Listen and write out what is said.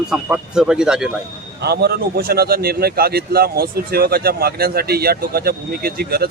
संपात सहभागी झालेलो आहे. आमरण उपोषणाचा निर्णय का घेतला? महसूल सेवकाच्या मागण्यांसाठी या टोकाच्या भूमिकेची गरज.